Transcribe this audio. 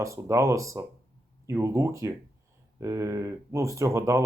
У Далласа і у Луки. Ну, з цього Далласа.